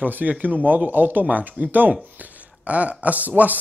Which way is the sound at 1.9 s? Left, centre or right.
Right.